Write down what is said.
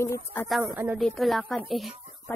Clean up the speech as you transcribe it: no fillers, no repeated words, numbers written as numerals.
Minutes at ang ano dito lakad eh.